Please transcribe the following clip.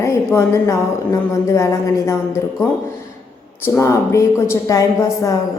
இப்போ வந்து நம்ம வந்து வேளாங்கண்ணி தான் வந்திருக்கோம். சும்மா அப்படியே கொஞ்சம் டைம் பாஸ்.